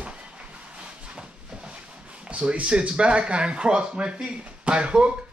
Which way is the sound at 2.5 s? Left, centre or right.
Right.